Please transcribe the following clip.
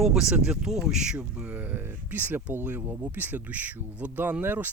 Робиться для того, щоб після поливу або після дощу вода не